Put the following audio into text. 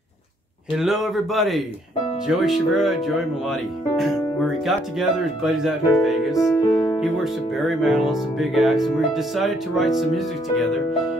Hello, everybody. Joey Chavira, Joey Melotti. We got together as buddies out here in Vegas. He works with Barry Manilow, some big acts, and we decided to write some music together.